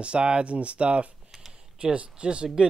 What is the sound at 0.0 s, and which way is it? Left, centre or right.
Speech, right.